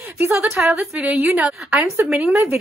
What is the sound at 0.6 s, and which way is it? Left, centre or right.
A woman's voice, centre.